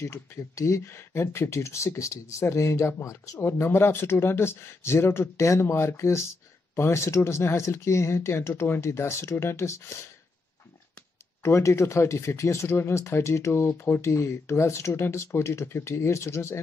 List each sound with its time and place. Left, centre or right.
0.0 s speech: left
11.4 s speech: left
14.0 s speech: left